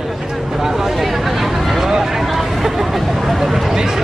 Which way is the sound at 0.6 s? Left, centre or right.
Centre.